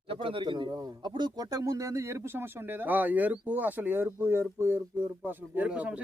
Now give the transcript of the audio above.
చెప్పడం జరిగింది. అప్పుడు కొట్టక ముందు ఏంది, ఎరుపు సమస్య ఉండేదా? ఎరుపు అసలు ఎరుపు ఎరుపు ఎరుపు ఎరుపు అసలు ఎరుపు సమస్య.